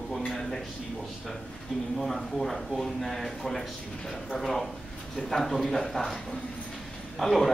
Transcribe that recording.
Con l'ex IPOST, quindi non ancora con l'ex Interap, però se tanto mi dà tanto. Allora,